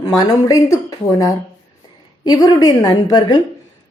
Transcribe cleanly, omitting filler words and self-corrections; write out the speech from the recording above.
மனமுடைந்து போனார். இவருடைய நண்பர்கள்